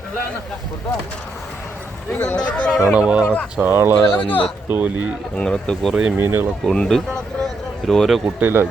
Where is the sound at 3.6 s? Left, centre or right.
Right.